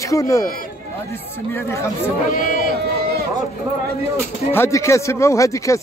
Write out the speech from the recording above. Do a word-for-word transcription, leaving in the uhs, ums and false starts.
شكون؟ هذه ستمية، هذه خمسمية. هذه كاسبه وهذه كاسبه.